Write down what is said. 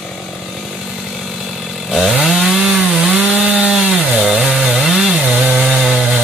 (no speech)